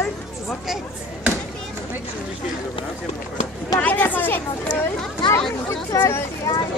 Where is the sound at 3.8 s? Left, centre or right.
Left.